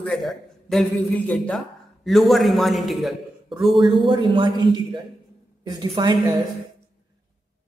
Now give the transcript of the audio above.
Together, then we will get the lower Riemann integral. Lower Riemann integral is defined as